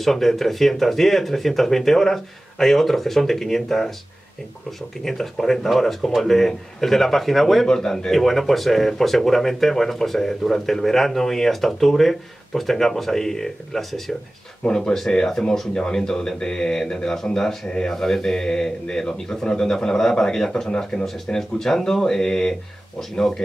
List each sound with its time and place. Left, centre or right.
0.0 s speech: centre
7.6 s speech: centre
8.1 s speech: centre
14.7 s speech: centre